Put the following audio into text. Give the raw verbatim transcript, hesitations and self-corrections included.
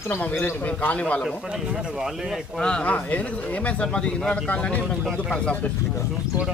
మా విలేజ్ మేము కాలనీ వాళ్ళము. వాళ్ళే ఎక్కువ. ఆ, ఏం- ఏమైంది సార్, మాది ఇందిరా కాలనీ అని మేము ముందు కాలనీ సబ్ ఇక్కడ. చూసుకోవడం.